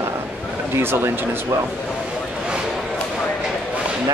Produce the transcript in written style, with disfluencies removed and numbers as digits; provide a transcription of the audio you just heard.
diesel engine as well. And